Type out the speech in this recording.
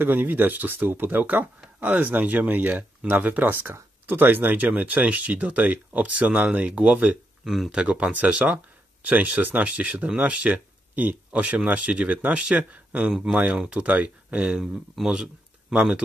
Tego nie widać tu z tyłu pudełka, ale znajdziemy je na wypraskach. Tutaj znajdziemy części do tej opcjonalnej głowy tego pancerza. Część 16-17 i 18-19. Mają tutaj, mamy